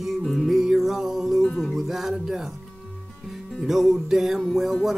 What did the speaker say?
You and me are all over without a doubt. You know damn well what.